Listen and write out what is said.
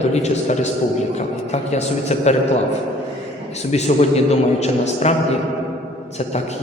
Католическа республіка. І так я собі це переклав. І собі сьогодні думаю, чи насправді це так.